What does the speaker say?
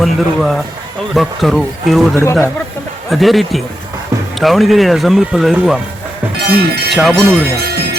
ಹೊಂದಿರುವ ಭಕ್ತರು ಇರುವುದರಿಂದ, ಅದೇ ರೀತಿ ದಾವಣಗೆರೆಯ ಸಮೀಪದ ಇರುವ ಈ ಶಾಬನೂರಿನ.